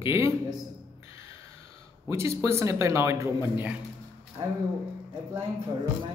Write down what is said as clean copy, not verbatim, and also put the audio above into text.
Okay. Yes, sir. Which is position apply now in Romania? I will applying for Romania.